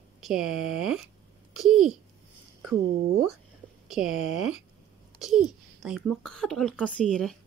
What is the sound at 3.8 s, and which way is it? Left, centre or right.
A child's voice, centre.